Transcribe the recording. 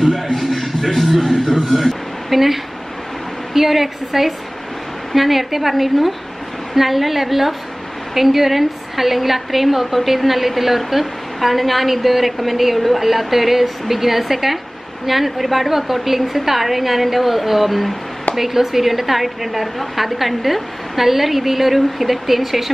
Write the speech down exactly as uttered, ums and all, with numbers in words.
പിന്നെ ഈ ഒരു എക്സസൈസ് ഞാൻ നേരത്തെ പറഞ്ഞിരുന്നു, നല്ല level of endurance അല്ലെങ്കിൽ അത്രയും വർക്കൗട്ട് ചെയ്ത് നല്ല ഇതുള്ളവർക്ക് ആണ് ഞാൻ ഇത് റെക്കമെൻഡ് ചെയ്യുള്ളൂ. അല്ലാത്തവർ ബിഗിനേഴ്സൊക്കെ ഞാൻ ഒരുപാട് വർക്കൗട്ട് ലിങ്ക്സ് താഴെ ഞാൻ എൻ്റെ വെയിറ്റ് ലോസ് വീഡിയോൻ്റെ താഴെ ഇട്ടിട്ടുണ്ടായിരുന്നു. അത് കണ്ട് നല്ല രീതിയിലൊരു ഇതെത്തിയതിന് ശേഷം.